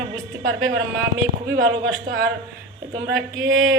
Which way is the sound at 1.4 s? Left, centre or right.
Right.